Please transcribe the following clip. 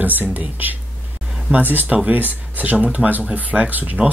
Transcendente. Mas isso talvez seja muito mais um reflexo de nosso